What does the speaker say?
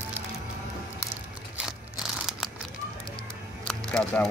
Got that.